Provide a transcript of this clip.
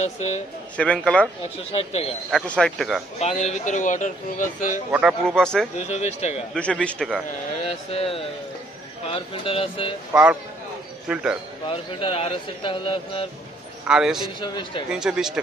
আছে। 7 কালার। 160 টাকা। 160 টাকা। পানির ভিতরে ওয়াটার প্রুফ আছে। ওয়াটার প্রুফ আছে। 220 টাকা। 220 টাকা। হ্যাঁ, এই আছে পাওয়ার ফিল্টার আছে। Power filter. Power filter RS এরটা হলো আপনার RS। 320 টাকা। 320 টাকা।